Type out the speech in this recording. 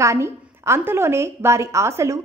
కానీ అంతలోనే వారి ఆశలు